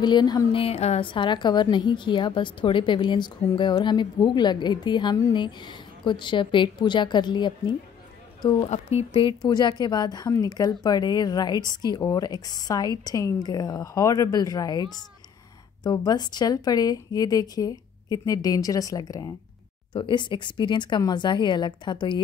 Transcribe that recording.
Pavilion हमने सारा cover नहीं किया, बस थोड़े पवेलियंस घूम गए और हमें भूख लग गई थी। हमने कुछ पेट पूजा कर ली अपनी। तो अपनी पेट पूजा के बाद हम निकल पड़े राइड्स की ओर, exciting horrible rides. तो बस चल पड़े। ये देखिए कितने डेंजरस लग रहे हैं। तो इस एक्सपीरियंस का मज़ा ही अलग था। तो ये।